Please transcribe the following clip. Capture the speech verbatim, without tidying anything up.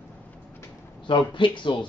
So pixels.